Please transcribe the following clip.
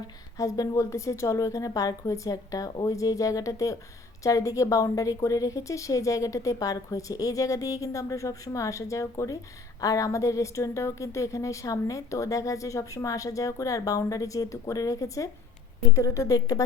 Husband বলতেছে চলো এখানে পার্ক হয়েছে একটা, ওই যে জায়গাটাতে চারিদিকে বাউন্ডারি করে রেখেছে সেই জায়গাটাতে পার্ক হয়েছে। এই জায়গা দিয়ে কিন্তু আমরা সবসময় আসা যাওয়া করি, আর আমাদের রেস্টুরেন্টটাও কিন্তু এখানে সামনে, তো দেখা যাচ্ছে সবসময় আসা যাওয়া করে। আর বাউন্ডারি যেহেতু করে রেখেছে, ভিতরে তো দেখতে।